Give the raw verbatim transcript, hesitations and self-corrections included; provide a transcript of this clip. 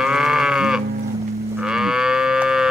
(no speech)